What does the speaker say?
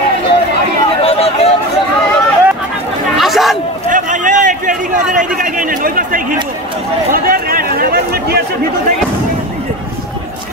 আসেন। একটু এদিকে, ওদের এইদিকে এগিয়ে নেন, ওই পাশটাই ঘিরবো। ওদের ভিতর থেকে।